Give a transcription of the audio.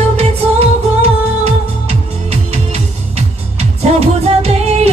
别错过。江湖他没。